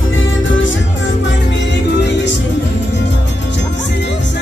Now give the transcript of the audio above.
Xáni warmirikusïnti.